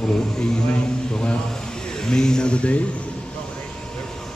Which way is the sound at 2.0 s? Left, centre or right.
Centre.